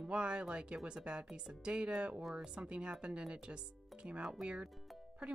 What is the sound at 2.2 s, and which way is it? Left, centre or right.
Speech, centre.